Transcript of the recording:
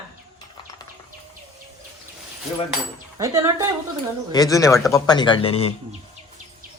हे जुने वाटतं, पप्पानी काढले आणि हे.